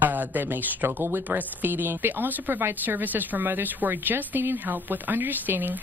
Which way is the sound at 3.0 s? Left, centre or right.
Right.